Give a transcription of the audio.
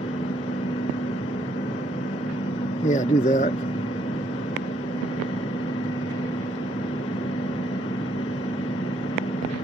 Yeah, do that.